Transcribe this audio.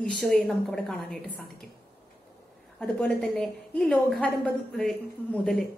ഈശോയെ നമുക്കവിടെ കാണാനായിട്ട് സാധിക്കും. അതുപോലെ തന്നെ ഈ ലോകാരംഭം മുതൽ